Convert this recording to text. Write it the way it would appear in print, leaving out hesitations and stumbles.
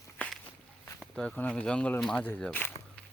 তো এখন আমি জঙ্গলের মাঝে যাব।